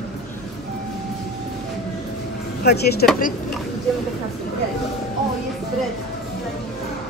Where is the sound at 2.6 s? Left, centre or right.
Left.